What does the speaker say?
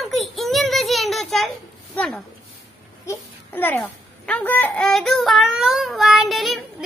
നമുക്ക് ഇനി എന്താ ചെയ്യേണ്ടത് വെച്ചാൽ ഇതുണ്ടോ, എന്താ അറിയോ, നമുക്ക് ഇത് വെള്ളവും വാൻഡലും.